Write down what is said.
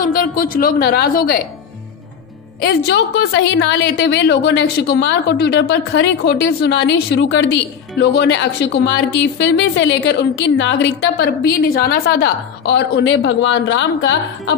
सुनकर कुछ लोग नाराज हो गए। इस जोक को सही ना लेते हुए लोगों ने अक्षय कुमार को ट्विटर पर खरी खोटी सुनानी शुरू कर दी। लोगों ने अक्षय कुमार की फिल्मी से लेकर उनकी नागरिकता पर भी निशाना साधा और उन्हें भगवान राम का।